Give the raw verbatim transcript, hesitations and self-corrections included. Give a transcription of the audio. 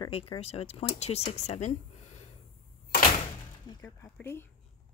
Acre, so it's point two six seven acre property.